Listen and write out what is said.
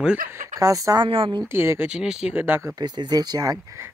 Mult, ca să am eu amintire, că cine știe că dacă peste 10 ani.